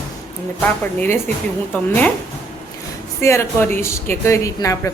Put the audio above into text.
અને પાપડની રેસીપી હું તમને શેર કરીશ કે કઈ રીતના આપણે.